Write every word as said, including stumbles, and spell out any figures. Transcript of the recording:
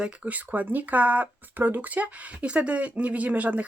Jakiegoś składnika w produkcie i wtedy nie widzimy żadnych.